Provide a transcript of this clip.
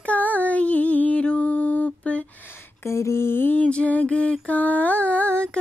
का ये रूप, करे जग का।